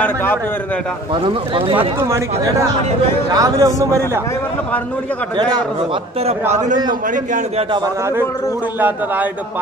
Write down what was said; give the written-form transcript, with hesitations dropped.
കാപ്പി വരുന്ന ചേട്ടാ. 10 മണിക്ക് ചേട്ടാ, രാവിലെ ഒന്നും വരില്ല ചേട്ടാ. 10:30 11 മണിക്കാണ് ചേട്ടാ പറഞ്ഞത്. അത് ചൂടില്ലാത്തതായിട്ട്.